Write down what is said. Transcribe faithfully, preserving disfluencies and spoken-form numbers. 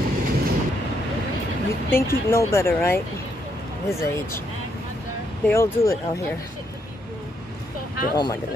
You think he'd know better, right? His age. They all do it out here. Oh my goodness.